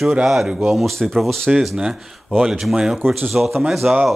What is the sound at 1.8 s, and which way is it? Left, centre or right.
Speech, centre.